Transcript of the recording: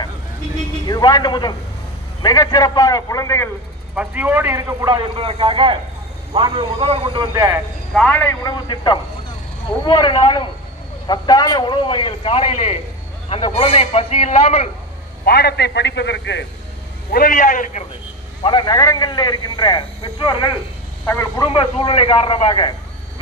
இவ்வாண்டு முதல் மிகச் சிறப்பாக குழந்தைகள் பசியோடு இருக்கக்கூடாது என்பதற்காக மாண்பு முதல்வர் கொண்டு வந்த காலை உணவு திட்டம், ஒவ்வொரு நாளும் சத்தான உணவு வகைகள் காலையிலே அந்த குழந்தை பசி இல்லாமல் பாடத்தை படிப்பதற்கு உதவியாக இருக்கிறது. பல நகரங்களில் இருக்கின்ற பெற்றோர்கள் தங்கள் குடும்ப சூழ்நிலை காரணமாக.